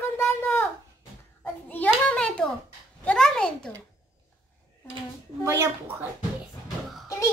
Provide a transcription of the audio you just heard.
Contando. Yo no meto. Yo no meto. Voy a empujar esto.